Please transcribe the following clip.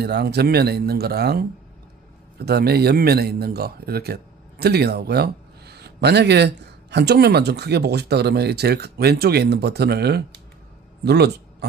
이랑 전면에 있는 거랑 그 다음에 옆면에 있는 거 이렇게 틀리게 나오고요. 만약에 한쪽 면만 좀 크게 보고 싶다 그러면 제일 왼쪽에 있는 버튼을 눌러.